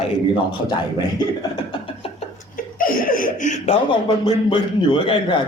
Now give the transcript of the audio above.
เองนี่น้องเข้าใจไหม น้องบอกมันมึนๆอยู่ไง